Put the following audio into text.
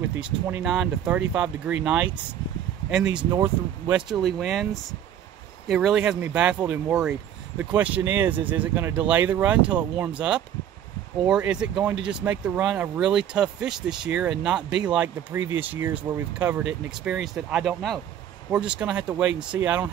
With these 29 to 35 degree nights and these northwesterly winds, it really has me baffled and worried. The question is, is it going to delay the run till it warms up? Or is it going to just make the run a really tough fish this year and not be like the previous years where we've covered it and experienced it? I don't know. We're just going to have to wait and see. I don't